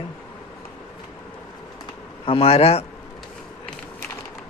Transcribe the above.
हमारा।